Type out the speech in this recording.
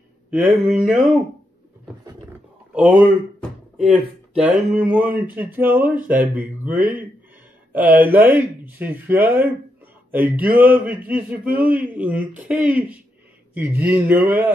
Let me know. Or if Diamond wanted to tell us, that'd be great. Like, subscribe. I do have a disability in case you didn't know that.